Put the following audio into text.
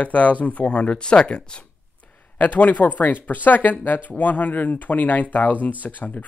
5,400 seconds. At 24 frames per second, that's 129,600